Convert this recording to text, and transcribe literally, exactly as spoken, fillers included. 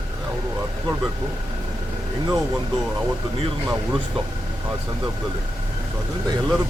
ಅವರು ಅರ್ಥಕೊಳ್ಬೇಕು. ಹೆಂಗೋ ಒಂದು ಅವತ್ತು ನೀರನ್ನ ಉಳಿಸ್ತೋ ಆ ಸಂದರ್ಭದಲ್ಲಿ. ಸೊ ಅದರಿಂದ ಎಲ್ಲರೂ.